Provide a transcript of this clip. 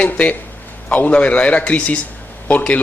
Frente a una verdadera crisis porque